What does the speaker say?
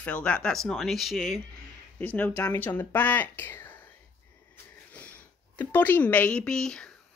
Fill that, that's not an issue. There's no damage on the back. The body may be.